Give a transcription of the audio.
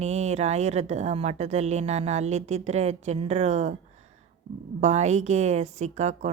ರಾಯರದ ಮಠದಲ್ಲಿ ನಾನು ಅಲ್ಲಿದ್ದಿದ್ರೆ ಜನರು ಬಾಯಿಗೆ ಸಿಕ್ಕಾಕೊಂಡು.